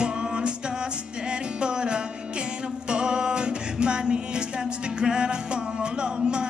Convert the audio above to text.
Wanna start standing, but I can't afford. My knees slam to the ground, I fall on my.